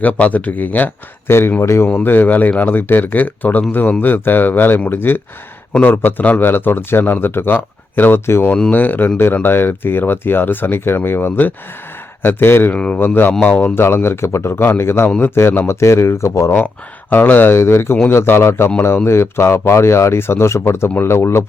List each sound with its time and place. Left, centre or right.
0.0 s speech: left
1.3 s speech: left
12.7 s speech: centre
13.7 s speech: left
17.1 s speech: left
17.6 s speech: left